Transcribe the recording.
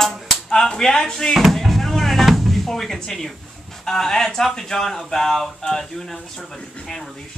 We actually, I kind of want to announce before we continue. I had talked to John about doing a sort of a Japan relief.